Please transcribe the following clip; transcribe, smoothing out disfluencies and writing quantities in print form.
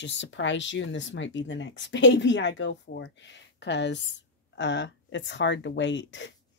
Just surprise you, and this might be the next baby I go for, because it's hard to wait.